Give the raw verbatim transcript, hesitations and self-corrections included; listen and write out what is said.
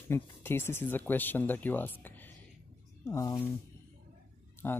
I mean, thesis is a question that you ask. Um, uh,